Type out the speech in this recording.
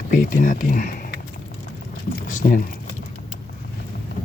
Pitin natin. Tapos yan.